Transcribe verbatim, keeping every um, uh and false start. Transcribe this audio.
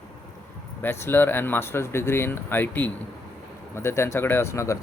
Bachelor and master's degree in I टीमध्ये त्यांच्याकडे असणं गरजेचं.